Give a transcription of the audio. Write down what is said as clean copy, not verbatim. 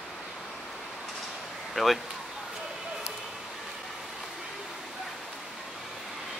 Really?